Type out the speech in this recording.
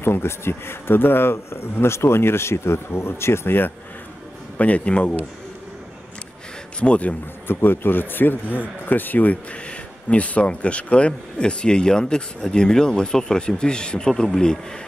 Тонкости. Тогда на что они рассчитывают? Вот, честно, я понять не могу. Смотрим. Такой тоже цвет красивый. Nissan Qashqai SE Яндекс 1 миллион 847 тысяч 700 рублей.